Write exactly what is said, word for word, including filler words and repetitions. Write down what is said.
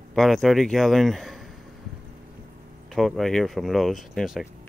Bought a thirty gallon tote right here from Lowe's. I think it's like